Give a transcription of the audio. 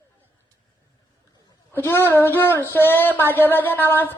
হুজুর হুজুর, সে মাঝে মাঝে নামাজ।